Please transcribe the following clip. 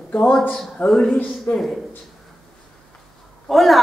God's Holy Spirit. Hola.